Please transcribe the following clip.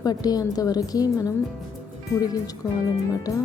పట్టేంత వరకు మనం ఉడికించుకోవాలన్నమాట.